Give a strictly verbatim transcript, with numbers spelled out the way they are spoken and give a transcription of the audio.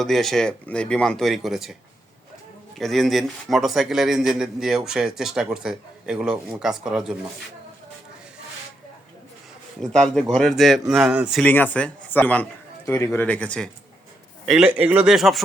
দিয়ে সে এই বিমান তৈরি করেছে। এই যে ইঞ্জিন, মোটরসাইকেলের ইঞ্জিন দিয়ে সে চেষ্টা করছে এগুলো কাজ করার জন্য। তার যে ঘরের যে সিলিং আছে, বিমান তৈরি করে রেখেছে। এগুলো এগুলো দিয়ে সব।